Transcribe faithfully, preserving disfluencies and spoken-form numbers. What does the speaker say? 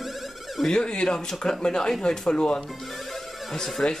Uiui, da habe ich doch gerade meine Einheit verloren. Weißt du, vielleicht.